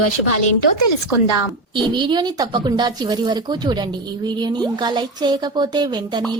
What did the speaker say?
శుభాలేంటో తెలుసుకుందాం. ఈ వీడియోని తప్పకుండా చివరి వరకు చూడండి. ఈ వీడియోని ఇంకా లైక్ చేయకపోతే వెంటనే